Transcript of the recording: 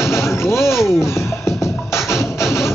Whoa.